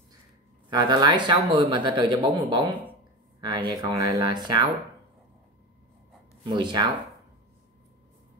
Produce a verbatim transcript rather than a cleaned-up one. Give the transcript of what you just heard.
Rồi ta lấy sáu mươi mà ta trừ cho bốn mươi bốn, à, vậy còn lại là sáu, mười sáu.